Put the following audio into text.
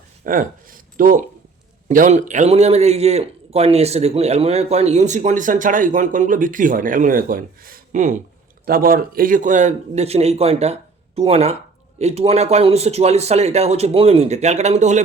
হ্যাঁ, তো যেমন অ্যালুমিনিয়ামের এই যে কয়েন নিয়ে এসছে দেখুন, অ্যালুমিনিয়ামের coin UNC condition ছাড়া এই কয়েনগুলো বিক্রি হয় না, অ্যালুমিনিয়ামের কয়েন। তারপর এই যে দেখছেন এই কয়েনটা 2 আনা, এই 2 আনা কয়েন 1944 সালে, এটা হচ্ছে বোম্বে মিন্টে, ক্যালকাটা মিন্টে হলে।